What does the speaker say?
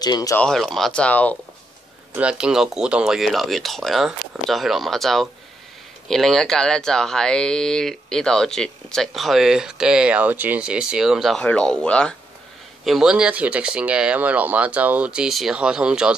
轉咗去落馬洲，咁就經過古洞個預留月台啦，咁就去落馬洲。而另一格呢，就喺呢度轉直去，跟住又轉少少，咁就去羅湖啦。原本一條直線嘅，因為落馬洲支線開通咗。